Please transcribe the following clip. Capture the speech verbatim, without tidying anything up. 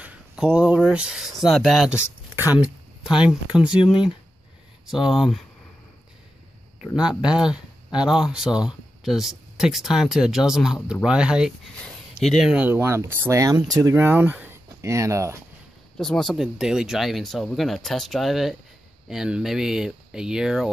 Coilovers, it's not bad, just time consuming. So um, they're not bad at all. So just takes time to adjust them, the ride height. He didn't really want them slammed to the ground, and uh, just want something daily driving. So we're gonna test drive it in maybe a year or.